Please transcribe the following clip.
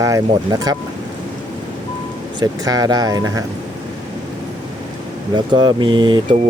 ได้หมดนะครับ เซตค่าได้นะฮะ แล้วก็มีตั